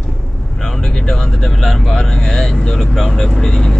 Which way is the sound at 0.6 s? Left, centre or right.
Centre.